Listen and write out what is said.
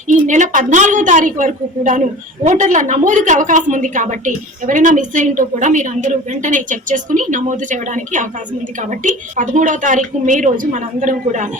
ఈ నెల 14వ తారీఖు వరకు కూడాను ఓటర్ల నమోదుకు అవకాశం ఉంది కాబట్టి ఎవరైనా మిస్ అయింటో కూడా మీరు అందరూ వెంటనే చెక్ చేసుకుని నమోదు చేయడానికి అవకాశం ఉంది. కాబట్టి 13వ తారీఖు మే రోజు మనందరం కూడా.